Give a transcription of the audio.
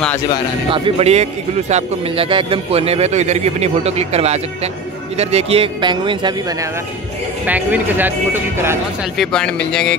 वहाँ से बाहर आ रहे हैं। काफ़ी बड़ी एक इग्लू सा आपको मिल जाएगा एकदम कोने पे, तो इधर भी अपनी फ़ोटो क्लिक करवा सकते हैं। इधर देखिए एक पेंगुइन सा भी बना हुआ है, पेंगुइन के साथ फोटो क्लिक करा सकते हैं। सेल्फी पॉइंट मिल जाएंगे।